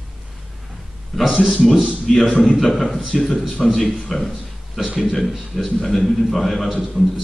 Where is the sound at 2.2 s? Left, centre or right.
Left.